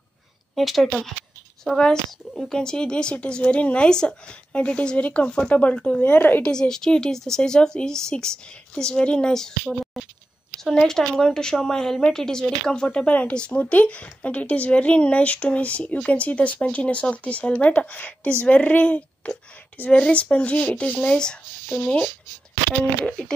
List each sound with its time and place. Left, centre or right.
0.6 s speech: centre
1.8 s a woman's voice: centre
2.3 s speech: centre
2.6 s speech: centre; by 6.4 s left
6.4 s a woman's voice: centre
10.6 s a woman's voice: centre
23.0 s a woman's voice: centre